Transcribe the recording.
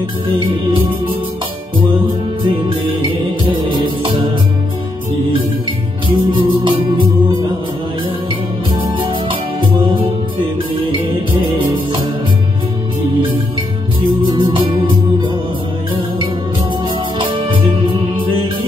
थे, वक्त ने ऐसा गीत क्यों गाया, वक्त ने ऐसा गीत क्यों गाया। जिंदगी।